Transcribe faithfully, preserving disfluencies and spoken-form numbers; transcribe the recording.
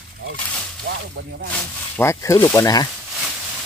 Quá lục bình rồi. Quá khứ lục bình này hả?